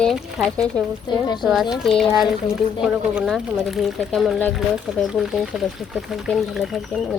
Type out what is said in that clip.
খাওয়া শেষ হয়ে পড়ছে। তো আজকে আর ভিডিও বড় করবো না। আমাদের ভিডিওটা কেমন লাগলো সবাই বলবেন। সবাই সুস্থ থাকবেন, ভালো থাকবেন।